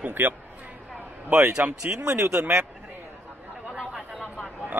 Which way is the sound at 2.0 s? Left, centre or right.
Right.